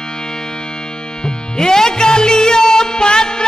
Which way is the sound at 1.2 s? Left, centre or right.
Left.